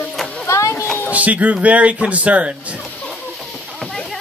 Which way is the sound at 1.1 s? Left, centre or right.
Right.